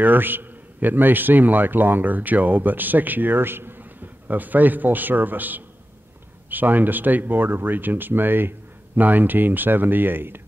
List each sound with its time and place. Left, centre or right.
0.0 s speech: right
4.3 s speech: right